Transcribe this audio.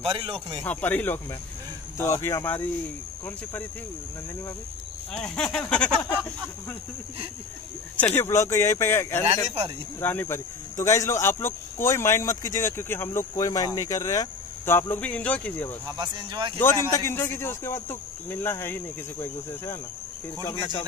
परी लोक में। हाँ, परी लोक में। तो अभी हमारी कौन सी परी थी, नंदिनी भाभी? चलिए ब्लॉग को यहीं पे रानी परी। रानी परी। तो गाइज लोग, आप लोग कोई माइंड मत कीजिएगा क्योंकि हम लोग कोई माइंड नहीं कर रहे हैं। तो आप लोग भी इंजॉय कीजिए बस। हाँ, बस एंजॉय। 2 दिन तक एंजॉय कीजिए, उसके बाद तो मिलना है ही नहीं किसी को एक दूसरे से, है ना। फिर कब ना कब।